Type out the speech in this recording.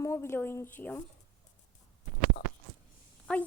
Mobil oyuncuyum. Ay.